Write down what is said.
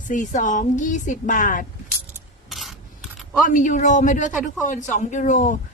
42 20 บาท อ๋อมียูโรมาด้วยค่ะทุกคน2ยูโร